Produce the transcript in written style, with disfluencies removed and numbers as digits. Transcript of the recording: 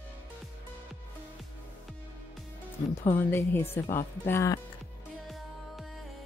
I'm pulling the adhesive off the back.